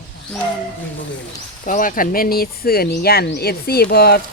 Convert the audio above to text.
แม่น เพราะว่าคันแม่นี้ซื้อนี่ย่าน FC บ่